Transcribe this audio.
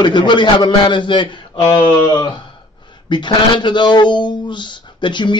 Because really have a line that say, be kind to those that you meet.